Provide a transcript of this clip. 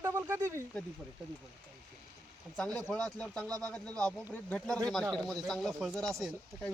Double कधी बी. कधी पण आहे, कधी पण आहे, काही विषय नाही. आणि चांगले फळ असल्यावर, चांगला बागातल्यावर आपोआप रेट भेटणारच मार्केटमध्ये. चांगलं फळ जर असेल तर काही.